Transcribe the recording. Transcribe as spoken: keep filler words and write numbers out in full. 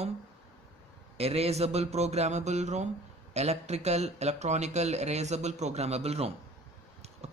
Erasable programmable ROM, electrical electronical erasable programmable ROM.